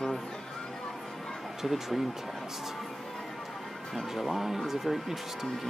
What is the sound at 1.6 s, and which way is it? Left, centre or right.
Speech, centre.